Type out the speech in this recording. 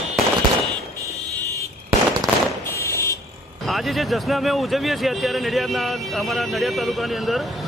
આજે જે જશ્ન અમે ઉજવીએ છીએ અત્યારે નડિયાદના, અમારા નડિયાદ તાલુકાની અંદર.